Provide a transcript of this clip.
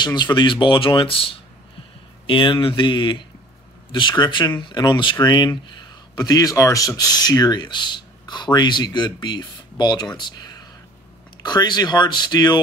For these ball joints in the description and on the screen, but these are some serious, crazy good beef ball joints. Crazy hard steel.